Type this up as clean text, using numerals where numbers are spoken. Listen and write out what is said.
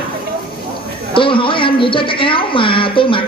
Tôi hỏi anh vậy chứ cái áo mà tôi mặc.